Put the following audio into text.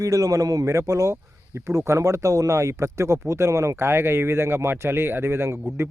వీడియోలో మనము మిరపలో ఇప్పుడు కనబడుతూ ఉన్న ఈ ప్రతి ఒక్క పూతను మనం కాయగా ఏ విధంగా మార్చాలి, అదేవిధంగా గుడ్డి.